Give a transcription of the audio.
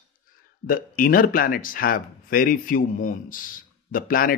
The inner planets have very few moons. The planet